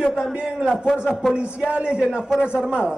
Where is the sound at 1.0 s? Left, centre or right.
Centre.